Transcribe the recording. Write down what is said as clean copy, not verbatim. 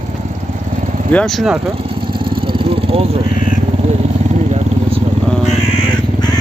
Bu ham shu narxi? Bu ozroq. Bu 200 ming atrofida chiqadi.